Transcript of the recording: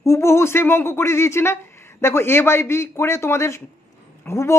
হুবহু সেম অঙ্ক করে দিয়েছি না? দেখো, এ বাই বি করে তোমাদের হুবহু।